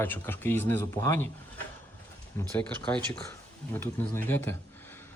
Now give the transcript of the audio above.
Що кашкаї знизу погані. Ну, цей кашкайчик ви тут не знайдете.